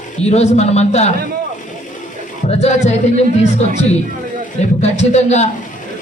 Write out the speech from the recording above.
ఈరోజు మనమంతా ప్రజా చైతన్యం తీసుకొచ్చి రేపు ఖచ్చితంగా.